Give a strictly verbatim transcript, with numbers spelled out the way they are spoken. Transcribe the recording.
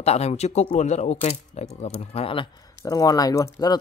Tạo thành một chiếc cúc luôn, rất là ok. Đây có phần khóa này, rất là ngon lành luôn, rất là.